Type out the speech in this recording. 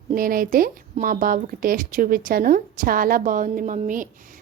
నేనైతే మా బాబుకి టేస్ట్ చూపించాను. చాలా బాగుంది మమ్మీ.